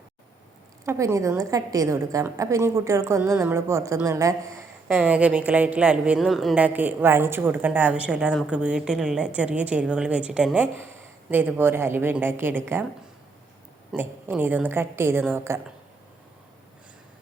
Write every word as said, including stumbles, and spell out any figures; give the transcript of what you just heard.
അപ്പോൾ ഇനി ഇതൊന്ന് കട്ട് ചെയ്ത് കൊടുക്കാം. അപ്പോൾ ഇനി കുട്ടികൾക്കൊന്നും നമ്മൾ പുറത്തുനിന്നുള്ള കെമിക്കലായിട്ടുള്ള അലുവയൊന്നും ഉണ്ടാക്കി വാങ്ങിച്ചു കൊടുക്കേണ്ട ആവശ്യമില്ല. നമുക്ക് വീട്ടിലുള്ള ചെറിയ ചേരുവകൾ വെച്ചിട്ട് തന്നെ ഇതുപോലെ ഹലുവ ഉണ്ടാക്കിയെടുക്കാം. ദേ ഇനി ഇതൊന്ന് കട്ട് ചെയ്ത് നോക്കാം.